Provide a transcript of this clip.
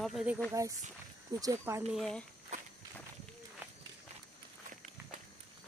वहाँ पे देखो गाइस, नीचे पानी है।